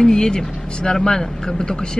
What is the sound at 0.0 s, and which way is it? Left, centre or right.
Speech, centre.